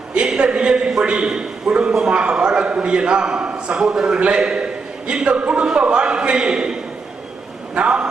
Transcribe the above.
இந்த நியதிப்படி குடும்பமாக வாழக்கூடிய நாம் சகோதரர்களே, இந்த குடும்ப வாழ்க்கையில் நாம்